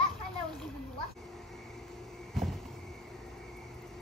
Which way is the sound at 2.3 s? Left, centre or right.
Centre.